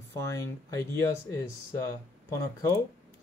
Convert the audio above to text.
Find ideas is Ponoko.